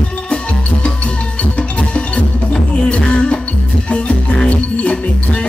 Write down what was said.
ที่รักจริงใจพี่ไม่เคย